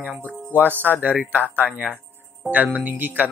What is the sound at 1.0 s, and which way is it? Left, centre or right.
Speech, right.